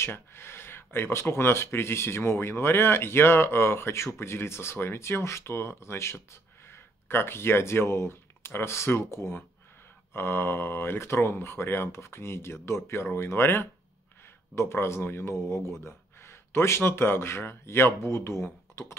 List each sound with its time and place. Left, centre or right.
0.0 s speech: left